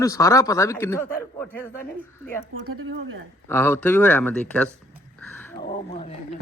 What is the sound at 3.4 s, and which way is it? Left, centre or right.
Speech, centre.